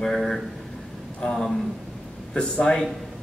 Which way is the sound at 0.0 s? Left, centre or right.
Centre.